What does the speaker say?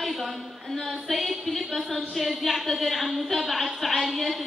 أيضا أن السيد فيليب سانشيز يعتذر عن متابعة فعاليات.